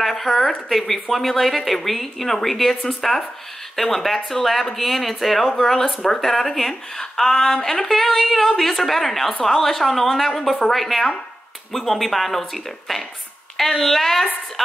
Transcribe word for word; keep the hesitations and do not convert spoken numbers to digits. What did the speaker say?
I've heard that they reformulated, they re, you know, redid some stuff. They went back to the lab again and said, oh girl, let's work that out again. Um, and apparently, you know, these are better now. So I'll let y'all know on that one. But for right now, we won't be buying those either. Thanks. And last